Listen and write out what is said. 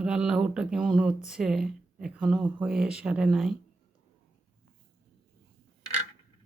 আল্লাহটা কেমন হচ্ছে এখনও হয়ে সারে নাই।